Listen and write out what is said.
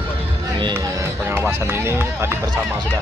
Ini pengawasan ini tadi bersama sudah.